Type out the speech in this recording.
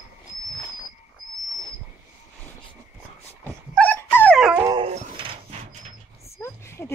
Så er det.